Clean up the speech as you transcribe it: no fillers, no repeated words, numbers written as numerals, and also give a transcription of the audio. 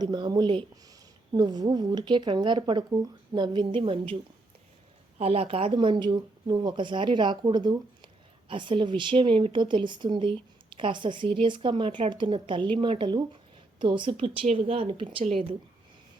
మామూలే. నువ్వు ఊరికే కంగారు పడకు నవ్వింది మంజు. అలా కాదు మంజు, నువ్వు ఒకసారి రాకూడదు? అసలు విషయం ఏమిటో తెలుస్తుంది. కాస్త సీరియస్గా మాట్లాడుతున్న తల్లి మాటలు తోసిపుచ్చేవిగా అనిపించలేదు.